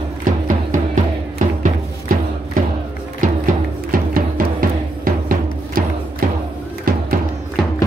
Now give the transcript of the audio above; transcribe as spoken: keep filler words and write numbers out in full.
(no speech)